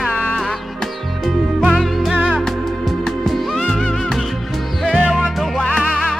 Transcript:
I wonder, hey, wonder why.